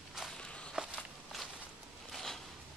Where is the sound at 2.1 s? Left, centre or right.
Centre.